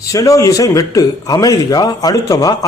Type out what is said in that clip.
Sello இசை மெட்டு அமைதியா, அழுத்தமா?